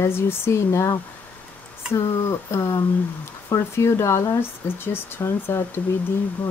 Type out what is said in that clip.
As you see now. So for a few dollars, it just turns out to be the